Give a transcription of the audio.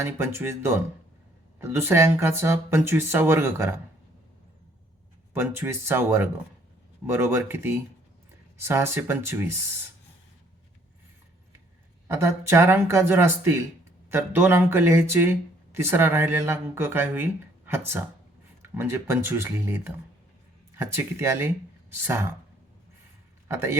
आणि 25 2. तर दुसऱ्या अंकाचा 25चा वर्ग करा. 25चा वर्ग बरोबर किती? 625. आता चार अंक जर असतील तर दोन अंक लिहायचे, तिसरा राहिलेला अंक काय होईल? हातचा, म्हणजे 25 लिहिले इथं. हातचे किती आले? 6. आता.